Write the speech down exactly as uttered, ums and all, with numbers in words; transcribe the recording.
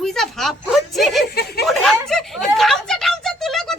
তুই যা ভাব করছিস, মনে হচ্ছে গামছা টামছা তুলে।